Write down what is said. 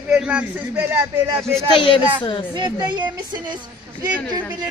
Verməmisiniz, belə, belə, belə. Müftə yemisiniz. Müftə yemisiniz. Bir gün bilir.